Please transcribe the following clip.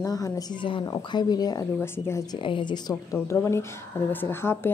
ꯍꯥꯟꯅ ꯁꯤꯁꯦ ꯍꯥꯟꯅ ꯑꯣꯠꯈꯥꯏꯕꯤꯔꯦ꯫ ꯑꯗꯨꯒ ꯁꯤꯗ ꯍꯧꯖꯤꯛ ꯑꯩ ꯍꯧꯖꯤꯛ ꯁꯣꯛ ꯇꯧꯗ꯭ꯔꯕꯅꯤ꯫ ꯑꯗꯨꯒ ꯁꯤꯗ ꯍꯥꯞꯄꯦ꯫